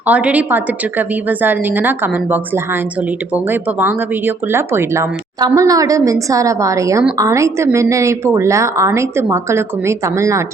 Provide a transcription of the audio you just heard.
Already பார்த்துட்ருக்க வீவர்ஸாக இருந்தீங்கன்னா comment பாக்ஸில் ஹாய்ன்னு சொல்லிட்டு போங்க. இப்போ வாங்க வீடியோக்குள்ளே போயிடலாம். தமிழ்நாடு மின்சார வாரியம் அனைத்து மின் இணைப்பு உள்ள அனைத்து மக்களுக்குமே தமிழ்நாட்டில்.